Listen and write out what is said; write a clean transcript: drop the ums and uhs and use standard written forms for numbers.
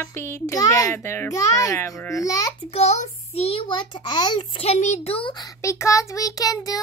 Happy together forever. Let's go see what else can we do, because we can do.